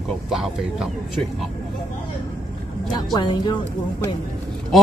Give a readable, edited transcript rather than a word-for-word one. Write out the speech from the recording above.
够发挥到最好。那婉玲跟文慧呢？